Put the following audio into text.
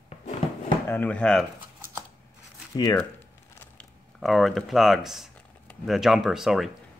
And we have here are the plugs, the jumper, sorry.